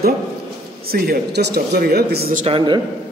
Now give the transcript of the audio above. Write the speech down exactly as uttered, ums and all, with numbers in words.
See here, just observe here, this is the standard.